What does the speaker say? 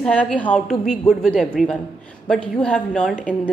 सिखाएगा कि how to be good with everyone, but you have learned in.